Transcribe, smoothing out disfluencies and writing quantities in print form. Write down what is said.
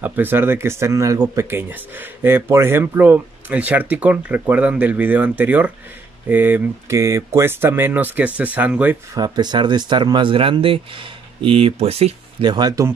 A pesar de que están algo pequeñas. Por ejemplo, el Sharkticon, recuerdan del video anterior, que cuesta menos que este Soundwave, a pesar de estar más grande. Y pues sí, le falta un